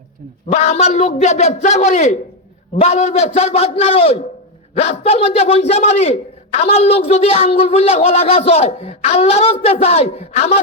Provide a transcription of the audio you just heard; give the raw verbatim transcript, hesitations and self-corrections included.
বা আমার লোক দিয়ে ব্যবসা করি, বালুর ব্যবসার পার্টনার হই, রাস্তার মধ্যে পয়সা মারি, আমার লোক যদি আঙ্গুল ফুললে কলা গাছ হয়, আল্লাহর হস্তে চাই আমার।